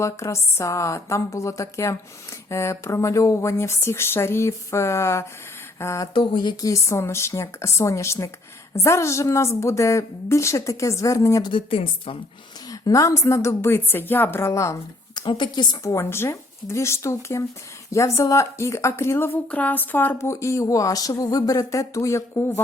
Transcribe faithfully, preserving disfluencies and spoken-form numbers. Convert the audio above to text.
Краса, там було таке е, промальовування всіх шарів е, е, того, який соняшник, соняшник. Зараз же в нас буде більше таке звернення до дитинства. Нам знадобиться, я брала отакі спонжі, дві штуки. Я взяла і акрилову крас фарбу, і гуашеву. Ви берете ту, яку вам.